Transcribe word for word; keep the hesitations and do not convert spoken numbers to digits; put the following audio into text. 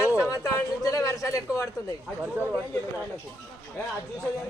సంవత్సరాల నుంచే వర్షాలు ఎక్కువ పడుతున్నాయి. వర్షాలు పడుతున్నాయి.